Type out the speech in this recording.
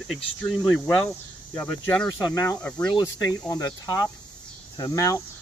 Extremely well. You have a generous amount of real estate on the top to mount.